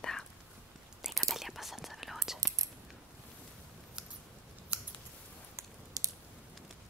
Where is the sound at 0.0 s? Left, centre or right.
Centre.